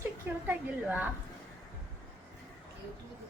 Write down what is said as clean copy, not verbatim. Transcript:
Cute ಆಗಿಲ್ವಾ?